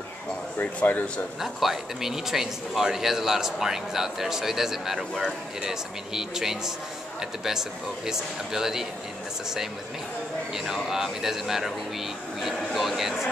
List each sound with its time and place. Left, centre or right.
0.6 s speech: left
1.4 s speech: centre
10.5 s speech: centre